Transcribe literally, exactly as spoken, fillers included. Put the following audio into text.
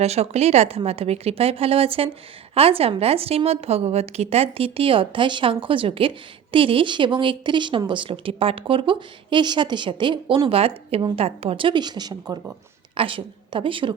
সকলেই রাধা মাধবের কৃপায় ভালো আছেন। আজ আমরা শ্রীমদ্ ভগবদ্ গীতার দ্বিতীয় অধ্যায় সাংখ্যযোগের তিরিশ এবং একত্রিশ নম্বর শ্লোকটি পাঠ করব। এর সাথে সাথে অনুবাদ এবং তাৎপর্য বিশ্লেষণ করব। আসুন তবে শুরু।